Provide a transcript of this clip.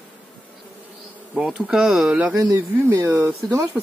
Bon, en tout cas, la reine est vue, mais c'est dommage parce